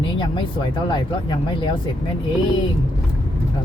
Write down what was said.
นี้ยังไม่สวยเท่าไหร่เพราะยังไม่แล้วเสร็จนั่นเอง